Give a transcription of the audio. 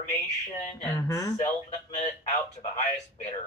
And sell them out to the highest bidder.